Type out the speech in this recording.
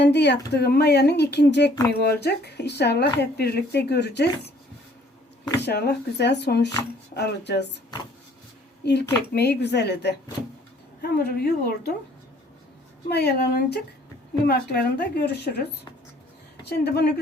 Kendi yaptığım mayanın ikinci ekmeği olacak. İnşallah hep birlikte göreceğiz. İnşallah güzel sonuç alacağız. İlk ekmeği güzel idi. Hamuru yoğurdum. Mayalanıncık yumaklarında görüşürüz. Şimdi bunu